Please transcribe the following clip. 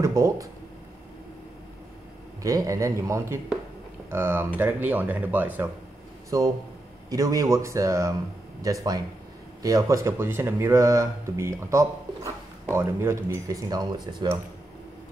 The bolt, okay, and then you mount it directly on the handlebar itself. So either way works just fine. Okay, of course you can position the mirror to be on top or the mirror to be facing downwards as well.